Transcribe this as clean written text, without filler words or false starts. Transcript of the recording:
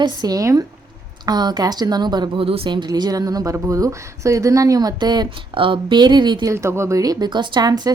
Same ಕ್ಯಾಸ್ಟಿಂದನೂ ಬರಬಹುದು, same ರಿಲಿಜನಿಂದನೂ ಬರಬಹುದು. So ಇದನ್ನು ನೀವು ಮತ್ತೆ ಬೇರೆ ರೀತಿಯಲ್ಲಿ ತೊಗೋಬೇಡಿ, because chances.